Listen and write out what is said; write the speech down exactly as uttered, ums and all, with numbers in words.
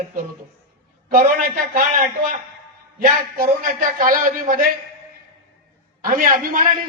करतो. करोनाच्या काळ आठवा. या करोनाच्या कालावधीमध्ये आम्ही अभिमानाने.